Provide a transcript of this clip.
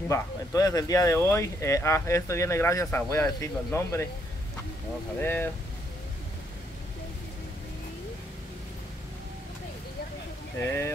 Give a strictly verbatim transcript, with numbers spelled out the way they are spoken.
Va, entonces el día de hoy, eh, ah, esto viene gracias a, voy a decirlo el nombre. Vamos a ver. Eh,